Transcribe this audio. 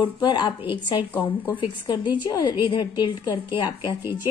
पर आप एक साइड कॉम्ब को फिक्स कर दीजिए और इधर टिल्ट करके आप क्या कीजिए।